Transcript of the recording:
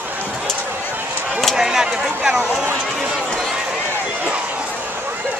Booby ain't out there. Booby got on orange.